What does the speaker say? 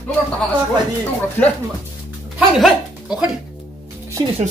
Nono ta. Ta khaidi. Thang di hai. Okhadi. Sini.